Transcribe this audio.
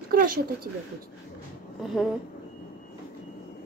Короче, это тебе будет. Угу.